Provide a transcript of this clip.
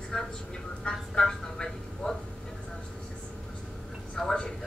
Карточек, мне было так страшно вводить код. Мне казалось, что вся очередь.